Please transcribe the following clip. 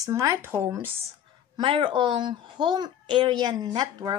Smart homes, mayroong home area network.